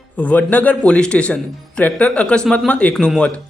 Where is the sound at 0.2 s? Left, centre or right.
Left.